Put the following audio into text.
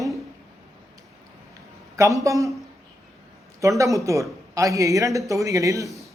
கம்பம், தொண்டமுத்தூர் ஆகிய 2 தொகுதிகளில்